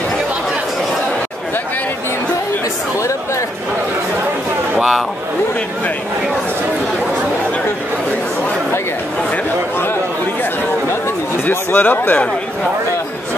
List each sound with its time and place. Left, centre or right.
3.0 s a sound: left
4.7 s speech: centre
11.4 s speech: left